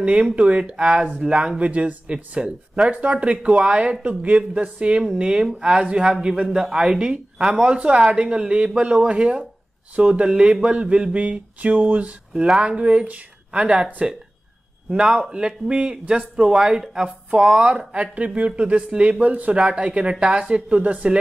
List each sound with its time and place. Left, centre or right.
0.0 s a man's voice: right
16.5 s a man's voice: centre
17.9 s speech: right
19.1 s speech: right